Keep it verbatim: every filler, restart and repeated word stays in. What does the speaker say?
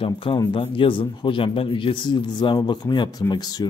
kanalından yazın. Hocam ben ücretsiz yıldızname bakımı yaptırmak istiyorum.